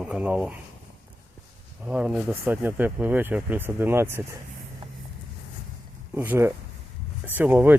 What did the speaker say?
Каналу. Гарний, достатньо теплий вечір, плюс 11. Вже 7.